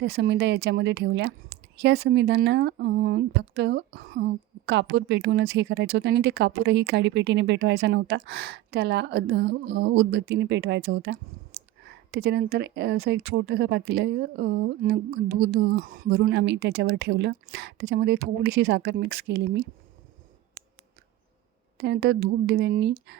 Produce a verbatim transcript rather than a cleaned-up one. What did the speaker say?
त्या समिधा याच्यामध्ये ठेवल्या. ह्या समिधांना फक्त कापूर पेटवूनच हे करायचं होतं आणि ते कापूरही काडीपेटीने पेटवायचा नव्हता, त्याला अद उदबत्तीने पेटवायचा होता. त्याच्यानंतर असं एक छोटंसं पातेलं न दूध भरून आम्ही त्याच्यावर ठेवलं. त्याच्यामध्ये थोडीशी साखर मिक्स केली मी. त्यानंतर धूप दिव्यांनी.